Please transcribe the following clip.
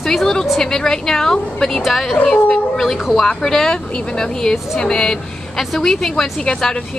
So he's a little timid right now, but he's been really cooperative, even though he is timid. And so we think once he gets out of